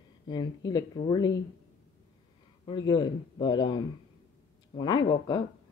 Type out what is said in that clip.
And he looked really, really good. But when I woke up,